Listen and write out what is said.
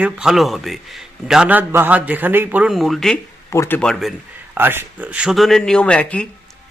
ভালো হবে। ডান হাত বা হাত যেখানেই পড়ুন মূলটি পড়তে পারবেন। আর শোধনের নিয়ম একই।